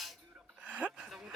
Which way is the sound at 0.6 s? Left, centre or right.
Right.